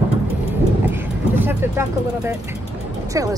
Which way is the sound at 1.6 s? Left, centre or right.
Centre.